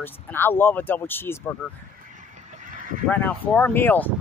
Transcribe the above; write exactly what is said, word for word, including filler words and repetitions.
And I love a double cheeseburger. Right now for our meal.